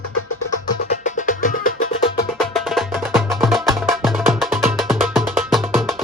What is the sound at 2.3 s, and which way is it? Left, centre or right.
Music, centre.